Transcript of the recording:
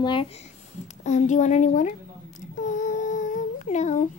Do you want any water? No.